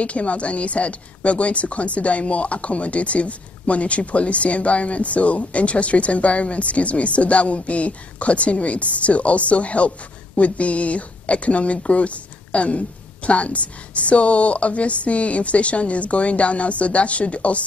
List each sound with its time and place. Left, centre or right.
0.0 s a woman's voice: left